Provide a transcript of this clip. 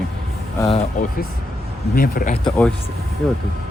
Офіс. Дніпр — це офіс. І отут.